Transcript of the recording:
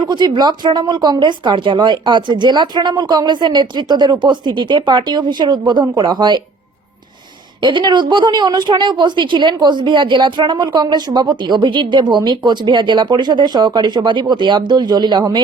Sitalkuchi block Trinamool Congress কার্যালয়। আজ জেলা তৃণমূল কংগ্রেসের নেতৃত্বদের উপস্থিতিতে পার্টি অফিসের উদ্বোধন করা হয়। এদিনের উদ্বোধনী অনুষ্ঠানে উপস্থিত ছিলেন কোচবিহার জেলা তৃণমূল কংগ্রেস সভাপতি অভিজিৎ দেব ভৌমিক, কোচবিহার জেলা পরিষদের সহকারী সভাধিপতি আব্দুল জলিল আহমেদ।